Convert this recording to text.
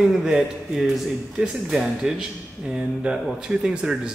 That is a disadvantage, and well, two things that are